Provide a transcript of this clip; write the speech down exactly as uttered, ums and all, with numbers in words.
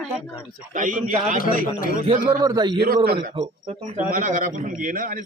ताई, मी आज नाही, हेच बरोबर ताई, हेच बरोबर आहे. हो. तुम्हाला घरापासून घेणं आणि.